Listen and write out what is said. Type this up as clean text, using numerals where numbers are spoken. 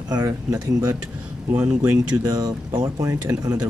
are nothing but one going to the PowerPoint and another